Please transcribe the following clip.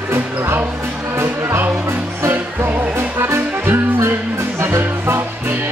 And round and round they go. Two winds of Milwaukee.